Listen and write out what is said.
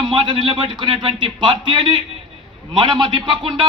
మాట నిలబెట్టుకునేటువంటి పార్టీ అని మడమ తిప్పకుండా.